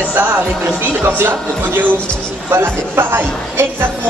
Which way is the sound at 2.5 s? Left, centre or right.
Right.